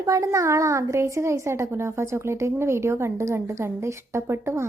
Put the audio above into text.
ഒരുപാട് നാൾ ആഗ്രഹിച്ച് കഴിച്ചാട്ടോ കുനാഫ ചോക്ലേറ്റ്. ഇങ്ങനെ വീഡിയോ കണ്ട് കണ്ട് കണ്ട് ഇഷ്ടപ്പെട്ട്.